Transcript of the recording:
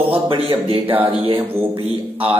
बहुत बड़ी अपडेट आ रही है, वो भी।